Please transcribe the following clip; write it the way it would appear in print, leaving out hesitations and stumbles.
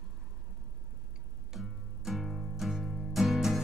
(no speech)